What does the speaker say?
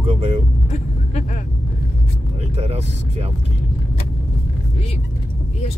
Był. No i teraz kwiatki. I jeszcze.